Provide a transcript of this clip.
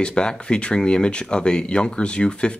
Back featuring the image of a Junkers Ju-50.